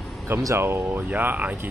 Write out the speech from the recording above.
咁就而家眼見。